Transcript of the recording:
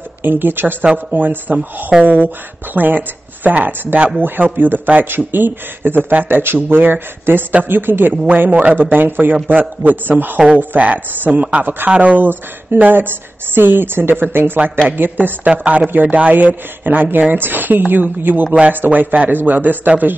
And get yourself on some whole plant fats. That will help you. The fat you eat is the fat that you wear. This stuff, you can get way more of a bang for your buck with some whole fats, some avocados, nuts, seeds, and different things like that. Get this stuff out of your diet, and I guarantee you, you will blast away fat as well. This stuff is